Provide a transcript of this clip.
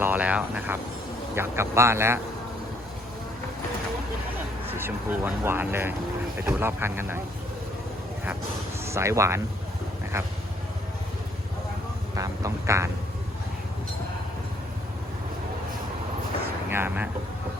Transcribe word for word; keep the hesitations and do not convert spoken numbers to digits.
รอแล้วนะครับ อยากกลับบ้านแล้ว สีชมพูหวานๆเลย ไปดูรอบคันกันหน่อย ครับ สายหวาน นะครับ ตามต้องการ สวยงามฮะ